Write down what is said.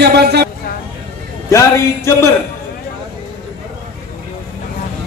Dari Jember.